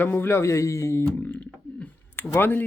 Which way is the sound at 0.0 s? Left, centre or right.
Left.